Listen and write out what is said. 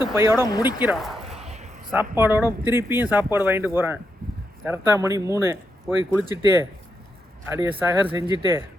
பையோட முடிக்கிறோம். சாப்பாடோட திருப்பியும் சாப்பாடு வாங்கிட்டு போகிறேன். கரெக்டாக மணி 3 போய் குளிச்சுட்டு அப்படியே சகர் செஞ்சுட்டு.